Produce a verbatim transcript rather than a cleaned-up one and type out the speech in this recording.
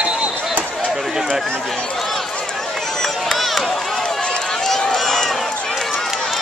I better get back in the game.